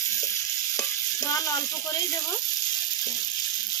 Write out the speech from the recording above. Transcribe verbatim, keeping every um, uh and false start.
জল অল্প করেই দেব।